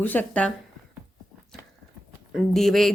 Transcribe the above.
शकता दिवे.